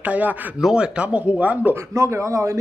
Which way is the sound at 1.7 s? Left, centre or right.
Right.